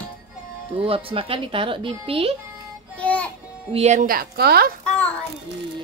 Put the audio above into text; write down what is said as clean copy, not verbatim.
Tuh, habis makan ditaruh di biar nggak kok. Iya.